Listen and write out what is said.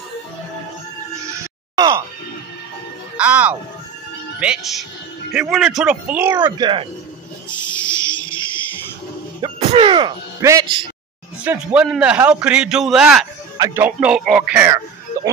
Ow! Bitch! He went into the floor again! Bitch! Since when in the hell could he do that? I don't know or care. The